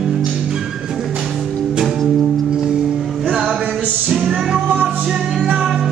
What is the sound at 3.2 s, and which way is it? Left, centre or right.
Music, right.